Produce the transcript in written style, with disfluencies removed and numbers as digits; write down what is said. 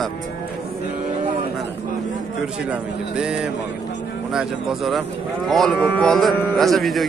Mana ko'rishinglar mumkin bemalol. Munajim bozor ham xoli bo'lib qoldi. Rosa video.